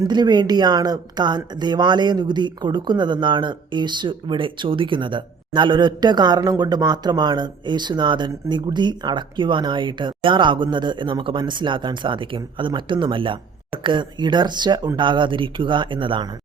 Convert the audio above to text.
എന്തിനു വേണ്ടിയാണ് താൻ ദേവാലയ നികുതി കൊടുക്കുന്നതെന്നാണ് യേശു ഇവിടെ ചോദിക്കുന്നത്. എന്നാൽ ഒരൊറ്റ കാരണം കൊണ്ട് മാത്രമാണ് യേശുനാഥൻ നികുതി അടയ്ക്കുവാനായിട്ട് തയ്യാറാകുന്നത് എന്ന് നമുക്ക് മനസ്സിലാക്കാൻ സാധിക്കും. അത് മറ്റൊന്നുമല്ല, അവർക്ക് ഇടർച്ച ഉണ്ടാകാതിരിക്കുക എന്നതാണ്.